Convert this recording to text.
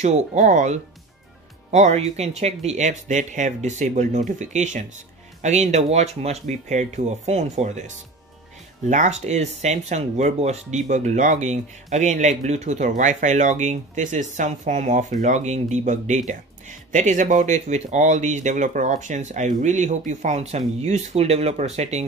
Show all, or you can check the apps that have disabled notifications. Again, the watch must be paired to a phone for this. Last is Samsung Verbose Debug Logging. Again, like Bluetooth or Wi-Fi logging, this is some form of logging debug data. That is about it with all these developer options. I really hope you found some useful developer settings.